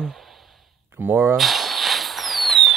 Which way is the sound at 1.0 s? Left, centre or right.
Right.